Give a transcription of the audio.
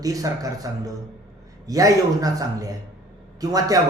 ते सरकार चांगलं, या योजना चांगल्या किंवा त्या.